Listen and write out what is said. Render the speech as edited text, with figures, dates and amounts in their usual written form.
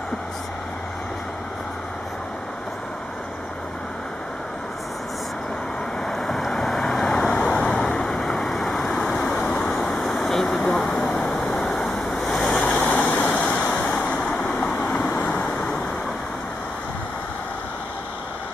Oops. There we go.